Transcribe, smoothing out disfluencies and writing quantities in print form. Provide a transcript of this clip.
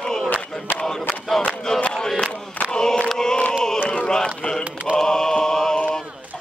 Oh, the rattling fog, down in the valley. Oh, the rattling fog.